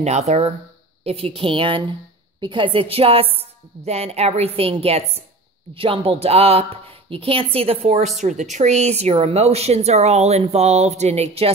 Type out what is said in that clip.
Another, if you can, because it just, then everything gets jumbled up. You can't see the forest through the trees. Your emotions are all involved, and it just